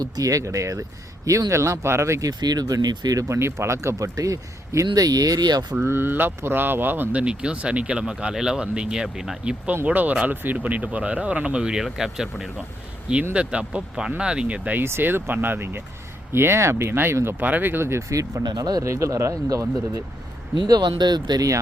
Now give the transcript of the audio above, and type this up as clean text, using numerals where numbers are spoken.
புத்தியே கிடையாது. இவங்கெல்லாம் பறவைக்கு ஃபீடு பண்ணி ஃபீடு பண்ணி பழக்கப்பட்டு இந்த ஏரியா ஃபுல்லாக புறாவாக வந்து நிற்கும். சனிக்கிழமை காலையில் வந்தீங்க அப்படின்னா இப்போ கூட ஒரு ஆள் ஃபீடு பண்ணிட்டு போகிறாரு, அவரை நம்ம வீடியோவில் கேப்சர் பண்ணியிருக்கோம். இந்த தப்பை பண்ணாதீங்க, தயவுசெய்து பண்ணாதீங்க. ஏன் அப்படின்னா இவங்க பறவைகளுக்கு ஃபீட் பண்ணதுனால ரெகுலராக இங்கே வந்துடுது. இங்கே வந்தது தெரியாமல்.